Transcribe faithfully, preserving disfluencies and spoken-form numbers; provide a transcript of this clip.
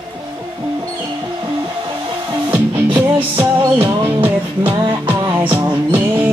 Live so long with my eyes on me.